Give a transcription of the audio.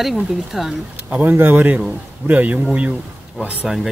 Ari 5000. Aba ngaba rero, buriya uyu nguyu wasanga.